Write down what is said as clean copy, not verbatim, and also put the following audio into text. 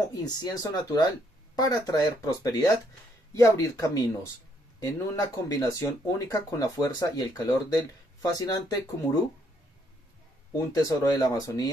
Incienso natural para traer prosperidad y abrir caminos, en una combinación única con la fuerza y el calor del fascinante Cumurú, un tesoro de la Amazonía.